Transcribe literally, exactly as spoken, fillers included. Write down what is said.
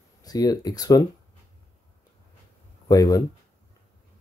See here x one, y one.